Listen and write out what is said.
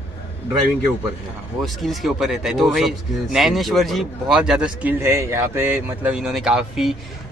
Driving के ऊपर है। हाँ, वो स्किल्स के ऊपर रहता है। तो भाई ज्ञानेश्वर जी बहुत ज़्यादा स्किल्ड है यहाँ पे, मतलब इन्होंने काफ़ी।